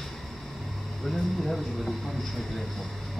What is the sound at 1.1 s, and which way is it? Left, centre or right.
Speech, centre.